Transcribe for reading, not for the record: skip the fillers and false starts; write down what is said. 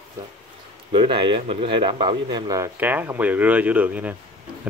Đó. Lưỡi này á, mình có thể đảm bảo với anh em là cá không bao giờ rơi giữa đường nha anh em. Anh.